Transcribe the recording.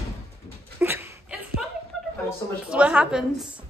It's fine. I have so much What happens.